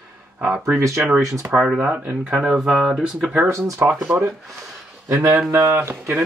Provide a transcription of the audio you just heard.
Previous generations prior to that, and kind of do some comparisons, talk about it, and then get